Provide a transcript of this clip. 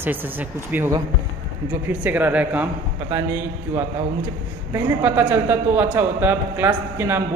ऐसे ऐसे कुछ भी होगा जो फिर से करा रहा है काम, पता नहीं क्यों आता हो। मुझे पहले पता चलता तो अच्छा होता। क्लास के नाम।